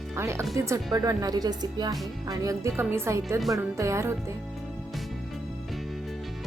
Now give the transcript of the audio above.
आणि अगदी झटपट बनणारी रेसिपी आहे आणि अगदी कमी साहित्यात बनवून तयार होते.